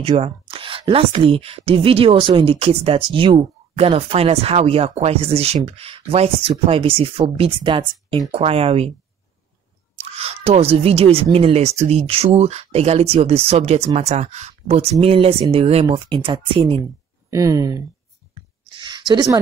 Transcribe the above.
Nigeria. Lastly, the video also indicates that you gonna find out how he acquired citizenship. Right to privacy forbids that inquiry. Thus, the video is meaningless to the true legality of the subject matter, but meaningless in the realm of entertaining. So this man.